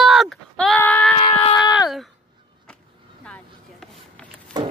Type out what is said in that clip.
Ah! Nah, just joking.